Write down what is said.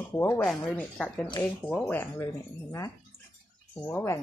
หัวแหว่งเลยเนี่ยกัดกันเองหัวแหว่งเลยเนี่ยเห็นไหม หัวแหว่ง